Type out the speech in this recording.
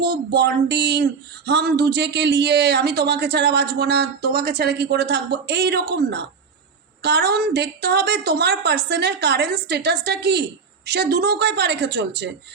খুব বন্ডিং, হাম দুজে কে লিয়ে, আমি তোমাকে ছাড়া বাঁচবো না, তোমাকে ছাড়া কি করে থাকবো, এই রকম না। কারণ দেখতে হবে তোমার পার্সনের কারেন্ট স্ট্যাটাসটা কি, সে দু নৌকায় পা রেখে চলছে।